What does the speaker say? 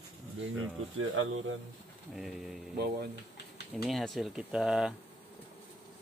Dia mengikuti aluran bawahnya. Ini hasil kita.